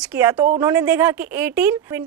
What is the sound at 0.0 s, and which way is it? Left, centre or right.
Speech, centre.